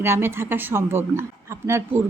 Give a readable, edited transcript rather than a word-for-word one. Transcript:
গ্রামে থাকা সম্ভব না। আপনার পূর্বে।